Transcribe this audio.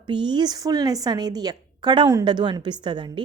Peacefulness అనేది ఎక్కడా ఉండదు అనిపిస్తుందండి.